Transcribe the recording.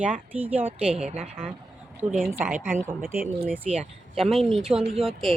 ยะที่ยอดแก่นะคะ ทุเรียนสายพันธุ์ของประเทศอินโดนีเซีย จะไม่มีช่วงที่ยอดแก่